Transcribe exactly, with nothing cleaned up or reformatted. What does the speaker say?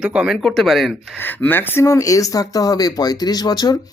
Comment করতে পারেন। Maximum age থাকতে হবে পঁয়ত্রিশ বছর।